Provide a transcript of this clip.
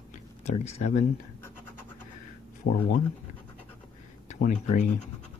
37, 4-1, 23.